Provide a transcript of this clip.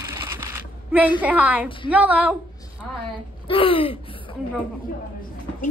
Rain, say hi. YOLO. Hi.